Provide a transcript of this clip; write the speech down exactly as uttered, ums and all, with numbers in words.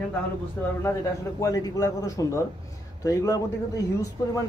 তাহলে বুঝতে পারবেন না যেটা আসলে কোয়ালিটিগুলো কত সুন্দর। তো এইগুলোর মধ্যে কিন্তু হিউজ পরিমাণ।